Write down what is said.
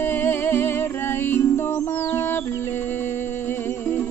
Indomable.